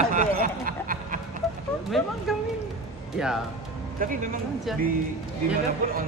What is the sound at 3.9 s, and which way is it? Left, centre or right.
Speech, right.